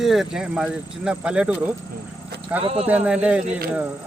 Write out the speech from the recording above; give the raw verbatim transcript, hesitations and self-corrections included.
మాది చిన్న పల్లెటూరు. కాకపోతే ఏంటంటే ఇది.